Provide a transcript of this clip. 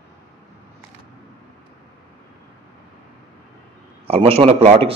almost మన ప్లాట్కి